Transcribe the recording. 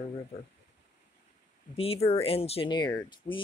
River. Beaver engineered. We